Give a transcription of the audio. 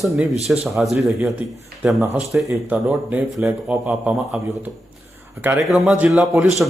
ની વિશેષ હાજરી રહી હતી. તેમના હસ્તે એકતા દોડને ફ્લેગ ઓફ આપવામાં આવ્યો હતો. આ કાર્યક્રમમાં જિલ્લા પોલીસ.